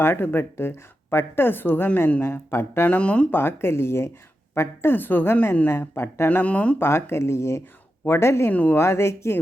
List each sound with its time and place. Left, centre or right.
0.0 s a woman's voice: left
2.8 s speech: left
3.3 s a woman's voice: left
6.7 s speech: left
8.4 s speech: left
8.7 s speech: left